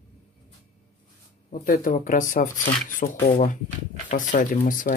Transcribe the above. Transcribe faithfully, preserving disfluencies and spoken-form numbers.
Вот этого красавца сухого посадим мы с вами.